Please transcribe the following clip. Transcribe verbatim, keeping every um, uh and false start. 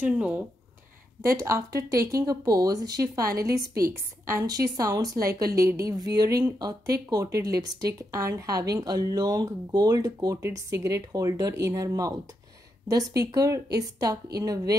To know that after taking a pause, she finally speaks, and she sounds like a lady wearing a thick coated lipstick and having a long gold coated cigarette holder in her mouth. The speaker is stuck in a very